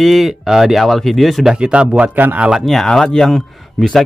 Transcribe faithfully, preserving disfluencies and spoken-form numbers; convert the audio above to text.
Uh, di awal video sudah kita buatkan alatnya, alat yang bisa.